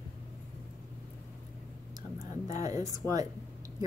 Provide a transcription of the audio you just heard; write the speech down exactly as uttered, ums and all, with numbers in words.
And then that is what